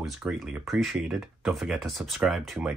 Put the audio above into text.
Is greatly appreciated. Don't forget to subscribe to my